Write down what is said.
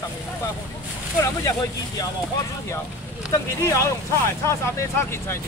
200块。过来要食花枝条无？花枝条，转去你后用炒的，炒三块，炒芹菜。